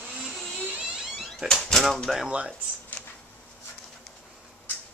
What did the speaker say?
Hey, turn on the damn lights.